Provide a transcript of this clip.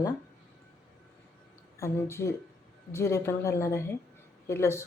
आणि जिरे पण घालणार आहे. हे लसूण.